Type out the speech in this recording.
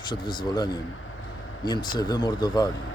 Przed wyzwoleniem Niemcy wymordowali.